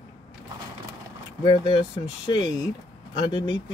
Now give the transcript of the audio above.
Where there's some shade underneath